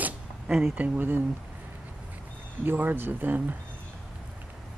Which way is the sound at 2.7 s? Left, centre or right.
Right.